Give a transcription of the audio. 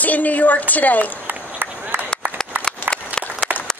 In New York today.